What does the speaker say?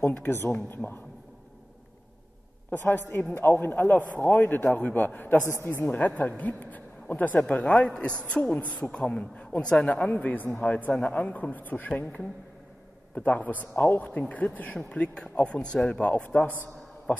Und gesund machen. Das heißt eben auch in aller Freude darüber, dass es diesen Retter gibt und dass er bereit ist, zu uns zu kommen und seine Anwesenheit, seine Ankunft zu schenken, bedarf es auch den kritischen Blick auf uns selber, auf das, was